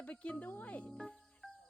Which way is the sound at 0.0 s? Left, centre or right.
Left.